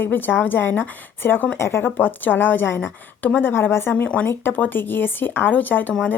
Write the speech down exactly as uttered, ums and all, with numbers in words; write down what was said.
দেখবে যাওয়া যায় না, সেরকম একা একা পথ চলাও যায় না। তোমাদের ভালোবাসা আমি অনেকটা পথ এগিয়ে এসেছি, আরও চাই তোমাদের।